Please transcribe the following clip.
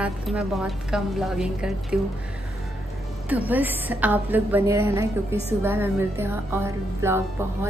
रात को मैं बहुत कम ब्लॉगिंग करती हूँ, तो बस आप लोग बने रहना क्योंकि सुबह में मिलते हैं और ब्लॉग बहुत।